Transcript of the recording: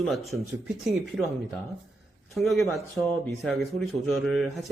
맞춤, 즉 피팅이 필요합니다. 청력에 맞춰 미세하게 소리 조절을 하지